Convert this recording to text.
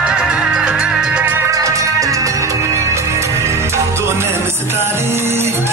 दो नैन सितारे।